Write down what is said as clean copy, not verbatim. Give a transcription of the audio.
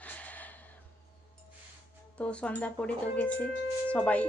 তো সন্ধ্যা পড়ে তো গেছে, সবাই।